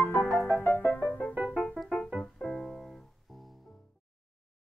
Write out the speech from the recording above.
(no speech)